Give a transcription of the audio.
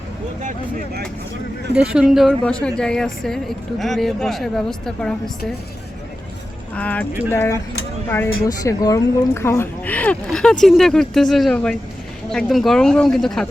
বেশ সুন্দর বসার জায়গা আছে, একটু দূরে বসার ব্যবস্থা করা হয়েছে। আর চুলার পাড়ে বসে গরম গরম খাওয়ার চিন্তা করতেছে সবাই, একদম গরম গরম কিন্তু খাচ্ছে।